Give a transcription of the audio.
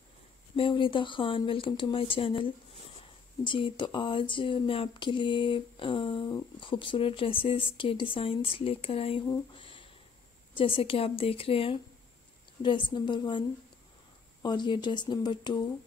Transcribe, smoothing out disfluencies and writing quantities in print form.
मैं Rida Khan, welcome to my channel. जी तो आज मैं आपके लिए खूबसूरत ड्रेसेस के डिज़ाइंस लेकर आई हूँ। जैसे कि आप देख रहे हैं, ड्रेस नंबर 1 और ये ड्रेस नंबर 2।